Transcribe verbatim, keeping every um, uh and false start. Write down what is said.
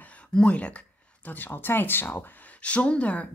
Moeilijk. Dat is altijd zo. Zonder